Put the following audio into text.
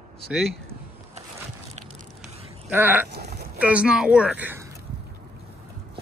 See? That does not work.